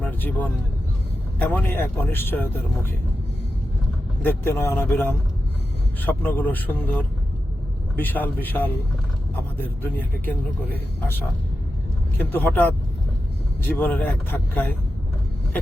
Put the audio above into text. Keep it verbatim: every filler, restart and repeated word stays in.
আপনার জীবন এমনই এক অনিশ্চয়তার মুখে। দেখতে নয় অনাবিরাম, স্বপ্নগুলো সুন্দর, বিশাল বিশাল, আমাদের দুনিয়াকে কেন্দ্র করে আসা, কিন্তু হঠাৎ জীবনের এক ধাক্কায়।